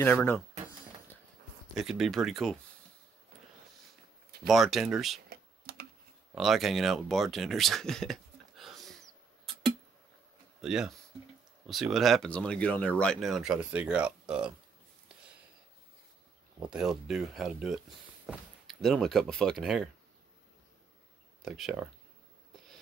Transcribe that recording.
You never know. It could be pretty cool. Bartenders. I like hanging out with bartenders. But yeah, we'll see what happens. I'm going to get on there right now and try to figure out what the hell to do, how to do it. Then I'm going to cut my fucking hair. Take a shower.